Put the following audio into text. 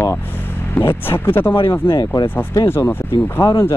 めちゃくちゃ止まりますね。これサスペンションのセッティング変わるんじゃ